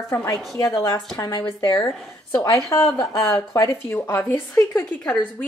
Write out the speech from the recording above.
From IKEA the last time I was there. So I have quite a few, obviously, cookie cutters. We